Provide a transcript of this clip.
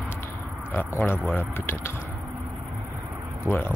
Ah, on la voit là peut-être. Voilà.